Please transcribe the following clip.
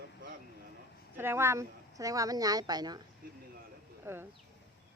ภาคเหนือเนาะ แสดงว่ามันย้ายไปเนาะ ขึ้นเหนือแล้ว เออ